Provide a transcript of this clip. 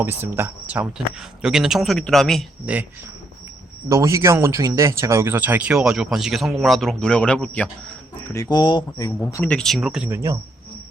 있습니다. 자, 아무튼 여기는 청소귀뚜라미, 네, 너무 희귀한 곤충인데 제가 여기서 잘 키워가지고 번식에 성공을 하도록 노력을 해볼게요. 그리고 이거 몸풀이 되게 징그럽게 생겼냐?